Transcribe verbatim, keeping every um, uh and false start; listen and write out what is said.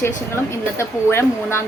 വിശേഷങ്ങളും ഇന്നത്തെ പൂരം മൂന്നാം.